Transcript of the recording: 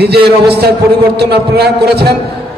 নিজের অবস্থার পরিবর্তন আপনারা করেছেন।